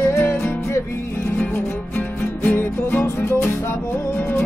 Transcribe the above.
El que vivo de todos los sabores.